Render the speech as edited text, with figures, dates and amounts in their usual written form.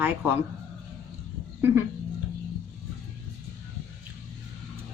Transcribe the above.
ายของ